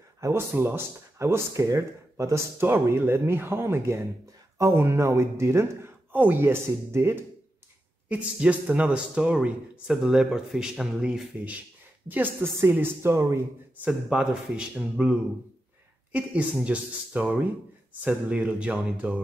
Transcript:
I was lost, I was scared, but a story led me home again. Oh no, it didn't. Oh yes, it did. It's just another story, said Leopardfish and Leaffish. Just a silly story, said Butterfish and Blue. It isn't just a story, said little Johnny Dory.